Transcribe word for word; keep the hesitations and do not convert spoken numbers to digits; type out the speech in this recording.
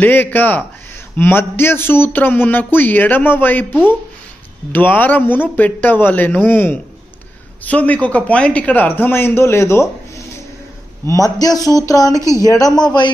లేక మధ్య సూత్రమునకు ఎడమవైపు ద్వారమును పెట్టవలెను. సో మీకు ఒక పాయింట్ ఇక్కడ అర్థమైందో లేదో, మధ్య సూత్రానికి ఎడమ వైపు.